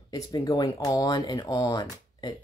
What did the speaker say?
It's been going on and on.